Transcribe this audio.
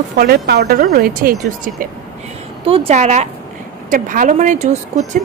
ফলের পাউডারও রয়েছে এই জুসটিতে। তো যারা একটা ভালো মানের জুস খুঁজছেন।